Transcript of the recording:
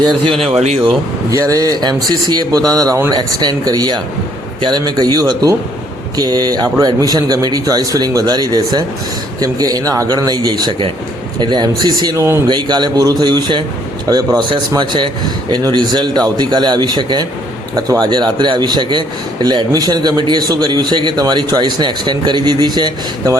વિદ્યાર્થીઓ અને વાલીઓ, જ્યારે એમસીસીએ પોતાના રાઉન્ડ એક્સટેન્ડ કર્યા ત્યારે મેં કહ્યું હતું કે આપણું admission committee choice feeling વધારી દેશે, કેમ કે એના આગળ નહીં જઈ શકે. એટલે એમસીસીનું ગઈકાલે પૂરું થયું છે, હવે પ્રોસેસમાં છે. એનું રિઝલ્ટ આવતીકાલે આવી શકે અથવા આજે રાત્રે આવી શકે. એટલે એડમિશન કમિટીએ શું કર્યું છે કે તમારી ચોઇસને એક્સટેન્ડ કરી દીધી છે. તમારી.